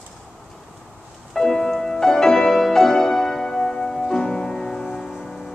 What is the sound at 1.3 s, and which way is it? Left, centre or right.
Music, centre.